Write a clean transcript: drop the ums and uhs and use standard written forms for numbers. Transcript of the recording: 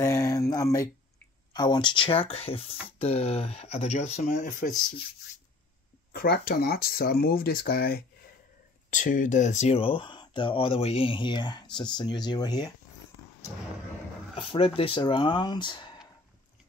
Then I want to check if the adjustment, if it's correct or not. So I move this guy to the zero, the all the way in here. So it's the new zero here. I flip this around.